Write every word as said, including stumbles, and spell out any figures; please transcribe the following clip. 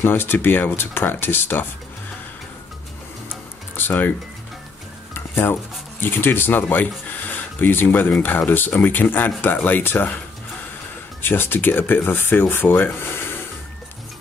Nice to be able to practice stuff. So now you can do this another way by using weathering powders, and we can add that later just to get a bit of a feel for it.